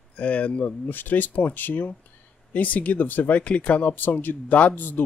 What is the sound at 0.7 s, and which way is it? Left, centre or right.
Speech, left.